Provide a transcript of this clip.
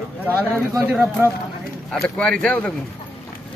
चाल रे भी कोणती रप रप। आता कुवारी छ उधर।